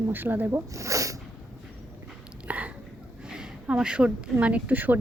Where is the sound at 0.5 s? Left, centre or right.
Right.